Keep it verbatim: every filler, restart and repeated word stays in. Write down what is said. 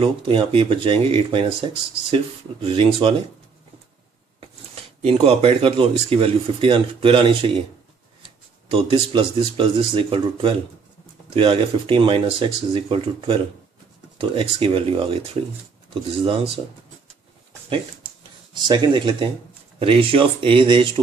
लो तो यहाँ पे ये बच जाएंगे eight minus x, सिर्फ रिंग्स वाले। इनको आप ऐड कर दो, इसकी value fifteen twelve आनी चाहिए, तो this plus this plus this is equal to twelve, तो ये आ गया fifteen minus x is equal to twelve, तो एक्स की वैल्यू आ गई थ्री, तो this is the answer, right. Second देख लेते हैं, ratio of age age to.